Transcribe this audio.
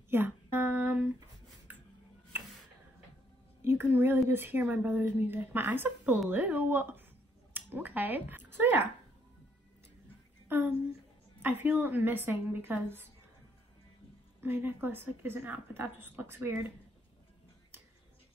Yeah. You can really just hear my brother's music. My eyes look blue. Okay. So yeah. I feel missing because my necklace like isn't out, but that just looks weird.